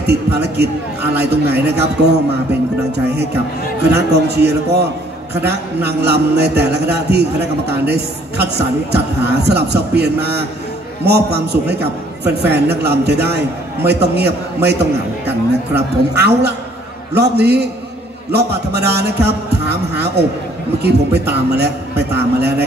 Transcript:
ติดภารกิจอะไรตรงไหนนะครับก็มาเป็นกำลังใจให้กับคณะกองเชียร์แล้วก็คณะนางรำในแต่ละคณะที่คณะกรรมการได้คัดสรรจัดหาสลับสับเปลี่ยนมา มอบความสุขให้กับแฟนๆนักรำจะได้ไม่ต้องเงียบไม่ต้องเหงากันนะครับผมเอาละ รอบนี้ รอบบัตรธรรมดานะครับถามหาอบเมื่อกี้ผมไปตามมาแล้วนะ